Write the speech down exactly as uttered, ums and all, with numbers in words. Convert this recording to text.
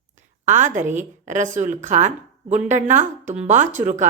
ಆದರೆ ರಸೂಲ್ ಖಾನ್, ಗುಂಡಣ್ಣ ತುಂಬ ಚುರುಕಾದ.